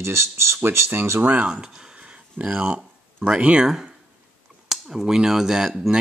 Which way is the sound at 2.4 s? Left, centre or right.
Right.